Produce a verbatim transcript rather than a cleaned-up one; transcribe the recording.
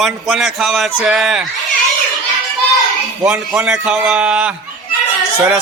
કોણ કોને ખાવા છે? કોણ કોને ખાવા? સરસ.